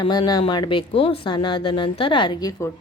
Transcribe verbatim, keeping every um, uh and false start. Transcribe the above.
ಸ್ನಾನ ಮಾಡಬೇಕು. ಸ್ನಾನ ಆದ ನಂತರ ಅರ್ಘ್ಯ ಕೊಟ್ಟು.